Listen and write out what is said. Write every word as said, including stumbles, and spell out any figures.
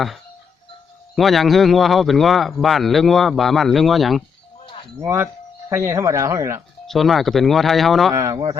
งัวหยังคืองัวเฮาเป็นงัวบ้านหรืองัวบามันหรืองัวหยัง งัวไทยธรรมดาเฮานี่ล่ะ ส่วนมากก็เป็นงัวไทยเฮาเนาะ อ่างัว